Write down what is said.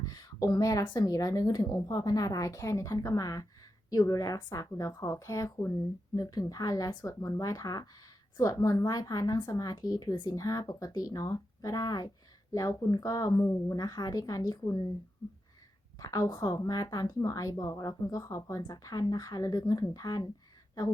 องค์แม่ลักษมีแล้วนึกถึงองค์พ่อพระนารายณ์แค่นี้ท่านก็มาอยู่ดูแลรักษาคุณแล้วขอแค่คุณนึกถึงท่านและสวดมนต์ไหว้พระ สวดมนต์ไหว้พระนั่งสมาธิถือศีลห้าปกติเนาะก็ได้ แล้วคุณก็มูนะคะด้วยการที่คุณ เอาของมาตามที่หมอไอบอก แล้วคุณก็ขอพรจากท่านนะคะระลึกนึกถึงท่าน แล้วคุณ